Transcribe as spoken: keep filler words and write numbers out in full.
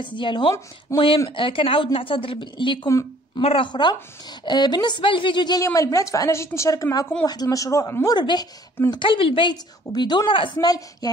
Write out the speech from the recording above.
ديالهم. المهم كنعاود نعتذر لكم مرة أخرى. بالنسبة للفيديو ديال اليوم البنات، فأنا جيت نشارك معكم واحد المشروع مربح من قلب البيت وبدون راس مال. يعني.